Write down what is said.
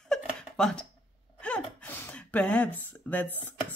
But perhaps that's